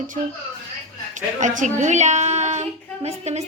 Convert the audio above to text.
છું. આ છે ગુલાબ, મસ્ત મસ્ત.